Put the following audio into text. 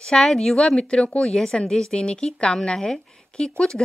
शायद युवा मित्रों को यह संदेश देने की कामना है कि कुछ।